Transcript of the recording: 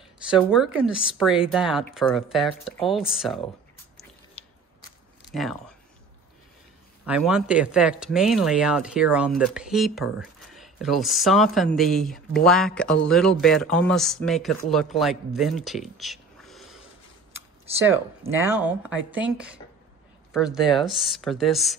So we're going to spray that for effect also. Now, I want the effect mainly out here on the paper. It'll soften the black a little bit, almost make it look like vintage. So now I think for this